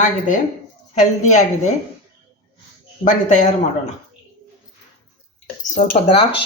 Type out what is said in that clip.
ಆಗಿದೆ, ಹೆಲ್ದಿಯಾಗಿದೆ. ಬನ್ನಿ ತಯಾರು ಮಾಡೋಣ. ಸ್ವಲ್ಪ ದ್ರಾಕ್ಷಿ.